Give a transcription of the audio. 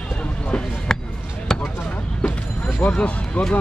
गर्दन।